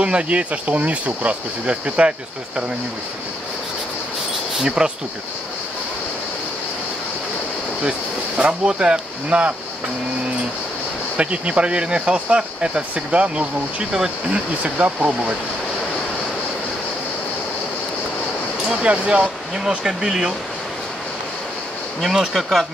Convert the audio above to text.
Будем надеяться, что он не всю краску себя впитает и с той стороны не выступит, не проступит. То есть, работая на таких непроверенных холстах, это всегда нужно учитывать и всегда пробовать. Вот я взял немножко белил, немножко кадмия.